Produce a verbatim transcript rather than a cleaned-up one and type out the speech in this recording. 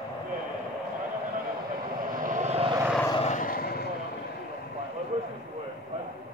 Yeah, yeah, yeah. And I know, and I know what happened. Like, I'm gonna do it on the plane. Like, worst comes to worst, I.